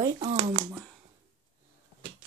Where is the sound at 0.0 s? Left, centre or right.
Right.